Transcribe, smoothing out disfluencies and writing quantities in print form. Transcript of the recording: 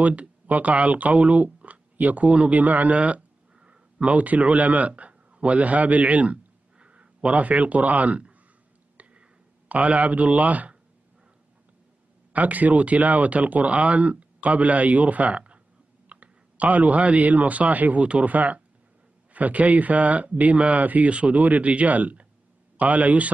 وقع القول يكون بمعنى موت العلماء وذهاب العلم ورفع القرآن. قال عبد الله: أكثروا تلاوة القرآن قبل أن يرفع. قالوا: هذه المصاحف ترفع، فكيف بما في صدور الرجال؟ قال: